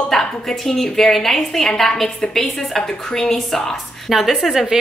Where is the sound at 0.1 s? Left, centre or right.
Centre.